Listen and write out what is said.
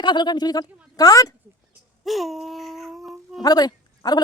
কাঁদ, ভালো করে, মিছি কাঁদ, কাঁদ ভালো করে, আরো ভালো।